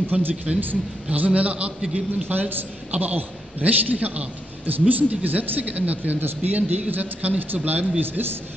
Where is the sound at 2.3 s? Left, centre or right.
Right.